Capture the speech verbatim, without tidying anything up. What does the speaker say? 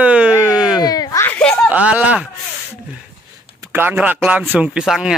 Alah. Kangrak langsung pisangnya.